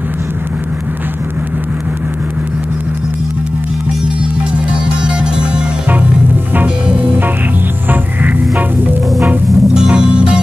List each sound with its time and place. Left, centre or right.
5.0 s music: centre
7.9 s music: right
9.5 s music: centre